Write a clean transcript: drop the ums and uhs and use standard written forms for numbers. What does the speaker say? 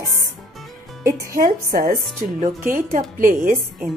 Yes, it helps us to locate a place in